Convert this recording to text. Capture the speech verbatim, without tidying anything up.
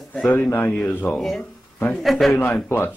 thirty-nine years old. Yeah. Right? thirty-nine plus.